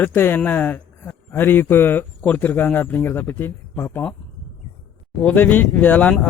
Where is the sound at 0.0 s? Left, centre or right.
Left.